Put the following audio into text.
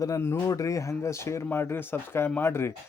ಅದನ್ನು ನೋಡ್ರಿ, ಹಂಗೆ ಶೇರ್ ಮಾಡಿರಿ, ಸಬ್ಸ್ಕ್ರೈಬ್ ಮಾಡಿರಿ.